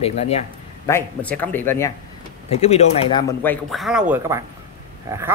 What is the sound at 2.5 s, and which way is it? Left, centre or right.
Speech, left.